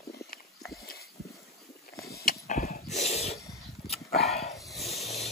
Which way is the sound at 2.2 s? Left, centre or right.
Left.